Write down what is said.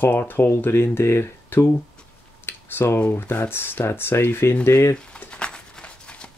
Card holder in there too, so that's safe in there.